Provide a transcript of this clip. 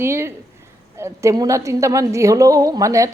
টেমুনা তিনিটামান দি হ'লেও মানে।